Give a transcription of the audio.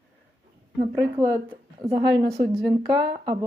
Наприклад, загальна суть дзвінка або